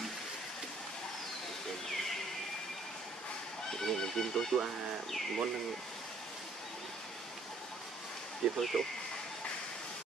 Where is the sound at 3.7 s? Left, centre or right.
Centre.